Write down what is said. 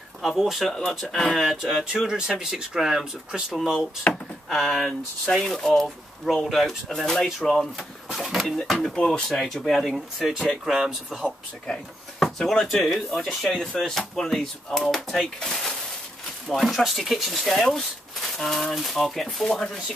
I've also got to add 276 grams of crystal malt and same of rolled oats, and then later on in the boil stage I'll be adding 38 grams of the hops. Okay, so what I do, I'll just show you the first one of these. I'll take my trusty kitchen scales and I'll get 460.